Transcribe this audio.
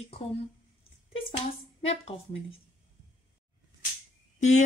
Das war's, mehr brauchen wir nicht. Wir